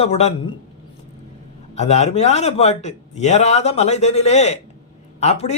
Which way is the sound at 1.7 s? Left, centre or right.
Left.